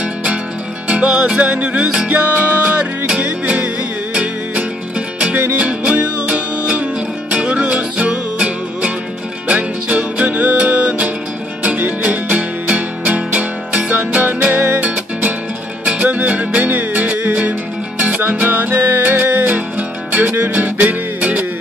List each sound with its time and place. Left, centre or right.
0.0 s music: right